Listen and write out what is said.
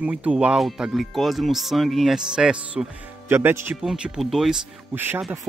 Muito alta, glicose no sangue em excesso, diabetes tipo 1, tipo 2, o chá da